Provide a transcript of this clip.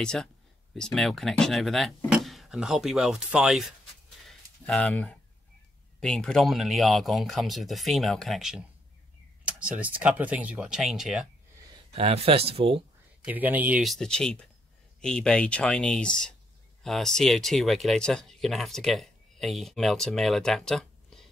Its male connection over there, and the Hobbyweld 5, being predominantly argon, comes with the female connection. So there's a couple of things we've got to change here. First of all, if you're going to use the cheap eBay Chinese CO2 regulator, you're going to have to get a male to male adapter.